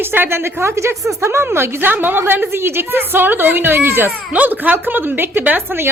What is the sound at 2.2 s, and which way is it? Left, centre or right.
A woman's voice, right.